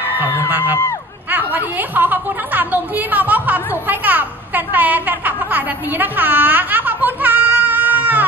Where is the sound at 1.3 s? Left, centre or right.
Right.